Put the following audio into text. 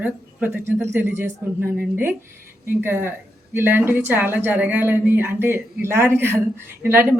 కృతజ్ఞతలు తెలియజేసుకుంటున్నానండి. ఇంకా ఇలాంటివి చాలా జరగాలని, అంటే ఇలా అని కాదు, ఇలాంటి.